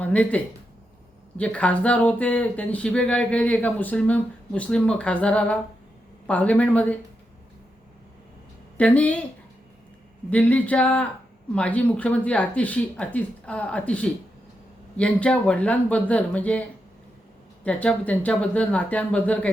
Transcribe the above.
नेते जे खासदार होते, त्यांनी शिवेगाळ केली एका मुस्लिम मुस्लिम खासदाराला पार्लमेंटमध्ये. त्यांनी दिल्लीच्या माजी मुख्यमंत्री आतिशी यांच्या वडिलांबद्दल, म्हणजे त्यांच्याबद्दल, नात्यांबद्दल काही.